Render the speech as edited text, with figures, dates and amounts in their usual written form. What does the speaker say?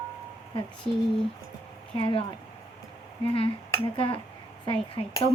ผักชี แครอท นะคะ แล้วก็ใส่ไข่ต้ม